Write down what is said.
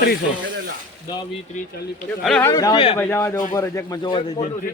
300. 10, 20, 30, 40, 50. જવા દે ભાઈ, જવા દે, ઉભો રહે, જેકમાં જોવા દેજે.